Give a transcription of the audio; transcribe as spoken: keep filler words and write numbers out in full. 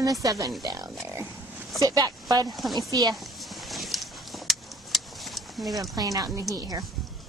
And the seven down there. Sit back, bud. Let me see ya. They've been playing out in the heat here.